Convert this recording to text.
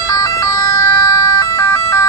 (no speech)